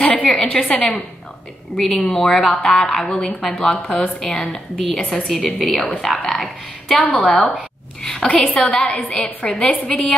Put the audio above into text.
If you're interested in reading more about that, I will link my blog post and the associated video with that bag down below. Okay, so that is it for this video.